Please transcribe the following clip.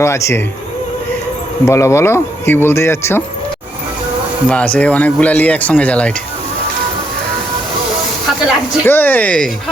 আছে। বলো বলো, কি বলতে যাচ্ছ? বাস, এ অনেকগুলা নিয়ে একসঙ্গে জ্বালাই। হাতে লাগছে। এই।